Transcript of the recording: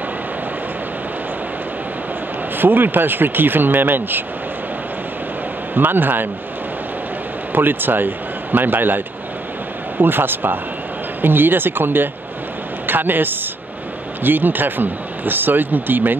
Vogelperspektiven mehr Mensch. Mannheim. Polizei. Mein Beileid. Unfassbar. In jeder Sekunde kann es jeden treffen. Das sollten die Menschen.